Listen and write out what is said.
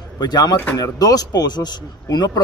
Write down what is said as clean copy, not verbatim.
Pues ya vamos a tener dos pozos, uno